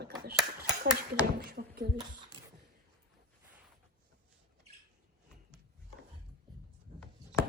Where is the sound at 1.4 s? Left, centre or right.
Right.